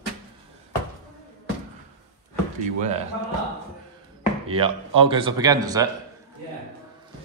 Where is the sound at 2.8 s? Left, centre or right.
Centre.